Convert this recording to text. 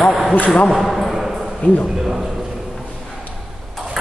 Vamos, José, vamos. Venga.